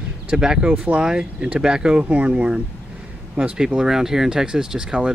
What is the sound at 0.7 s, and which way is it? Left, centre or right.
Speech, right.